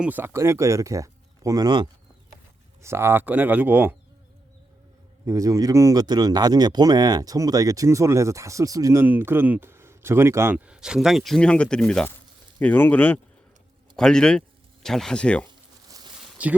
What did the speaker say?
싹 꺼낼 거예요. 이렇게 보면은 싹 꺼내 가지고 이거 지금 이런 것들을 나중에 봄에 전부 다 이게 증소를 해서 다 쓸 수 있는 그런 저거니까 상당히 중요한 것들입니다. 이런 거를 관리를 잘 하세요. 지금.